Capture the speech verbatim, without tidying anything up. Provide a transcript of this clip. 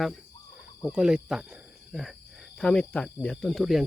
ผมก็เลยตัดนะถ้าไม่ตัดเดี๋ยวต้นทุเรียน